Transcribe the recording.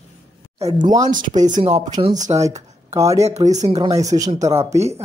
Advanced pacing options like cardiac resynchronization therapy